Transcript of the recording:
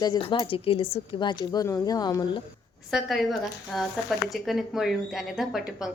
त्याचीच भाजी केली, सुकी भाजी बनवून घ्यावा म्हणलं. सकाळी बघा चपातीची कणिक मळली होती आणि धपाटे पण.